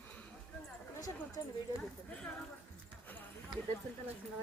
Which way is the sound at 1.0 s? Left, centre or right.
Left.